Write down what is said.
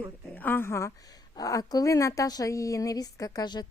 Ага. А коли Наташа, її невістка, каже,